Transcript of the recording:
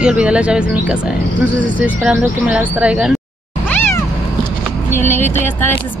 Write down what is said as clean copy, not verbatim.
Y olvidé las llaves de mi casa, entonces estoy esperando que me las traigan. Y el negrito ya está desesperado.